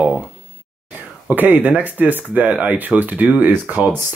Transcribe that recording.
Okay, the next disc that I chose to do is called